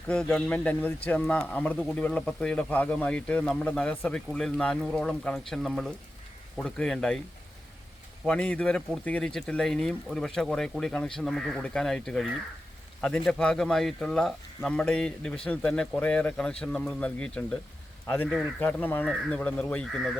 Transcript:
Government അനുവദിച്ചു തന്ന അമൃത് കുടിവെള്ള പദ്ധതിയുടെ ഭാഗമായിട്ട് നമ്മുടെ നഗരസഭയ്ക്കുള്ളിൽ 400ഓളം കണക്ഷൻ നമ്മൾ കൊടുക്കുകയുണ്ടായി. പണി ഇതുവരെ പൂർത്തീകരിച്ചിട്ടില്ല. ഇനിയും ഒരുപക്ഷെ കുറേ കൂടി കണക്ഷൻ നമുക്ക് കൊടുക്കാനായിട്ട് കഴിയും. അതിന്റെ ഭാഗമായിട്ടുള്ള നമ്മുടെ ഈ ഡിവിഷനിൽ തന്നെ കുറേയേറെ കണക്ഷൻ നമ്മൾ നൽകിയിട്ടുണ്ട്. അതിന്റെ ഉദ്ഘാടനമാണ് ഇന്നിവിടെ നിർവഹിക്കുന്നത്.